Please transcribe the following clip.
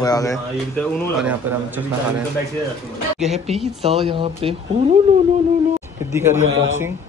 आ गए और यहाँ पर हम चखना खा रहे हैं। ये है पिज्जा यहाँ पे। सिद्धि कर रही है अनबॉक्सिंग।